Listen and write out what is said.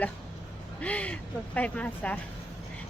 รถไฟมาช้า